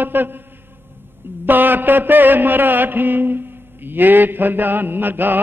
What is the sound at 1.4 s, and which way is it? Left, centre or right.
Mantra, right.